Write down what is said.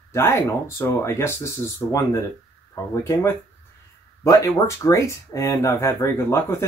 diagonal, so I guess this is the one that it probably came with. But it works great, and I've had very good luck with it.